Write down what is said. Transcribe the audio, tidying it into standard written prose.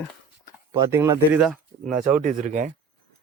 பார்த்தீங்கன்னா தெரியுதா, நான் சவுட்டி வச்சுருக்கேன்.